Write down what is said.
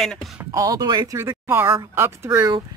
All the way through the car, up through.